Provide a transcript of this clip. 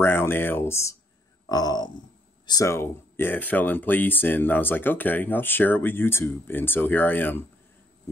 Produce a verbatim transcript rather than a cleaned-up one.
Brown ales. Um, so yeah, it fell in place and I was like, okay, I'll share it with YouTube. And so here I am.